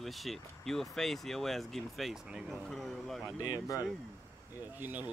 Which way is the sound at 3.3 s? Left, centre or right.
Right.